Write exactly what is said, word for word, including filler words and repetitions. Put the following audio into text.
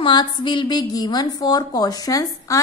Marks will be given for questions.